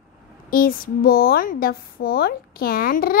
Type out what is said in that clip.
Is born, the foal can.